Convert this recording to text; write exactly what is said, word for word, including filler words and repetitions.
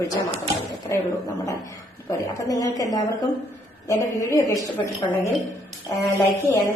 ഒഴിച്ചാൽ മാത്രം മതി. അത്രയേ ഉള്ളൂ നമ്മുടെ കറി. അപ്പം നിങ്ങൾക്ക് എല്ലാവർക്കും എന്റെ വീഡിയോ ഒക്കെ ഇഷ്ടപ്പെട്ടിട്ടുണ്ടെങ്കിൽ ലൈക്ക് ചെയ്യാനും.